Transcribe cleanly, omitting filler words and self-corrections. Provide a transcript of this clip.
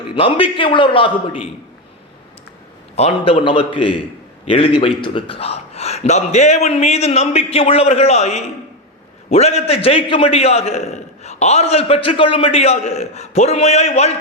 நம்பிக்கை உள்ளவர்களாகும்படி ஆண்டவர் நமக்கு எழுதி வைத்திருக்கிறார். நாம் தேவன் மீது நம்பிக்கை உள்ளவர்களாய் உலகத்தை ஜெயிக்கும்படியாக, ஆறுதல் பெற்றுக்கொள்ளும்படியாக, பொறுமையாய் வாழ்க்கை.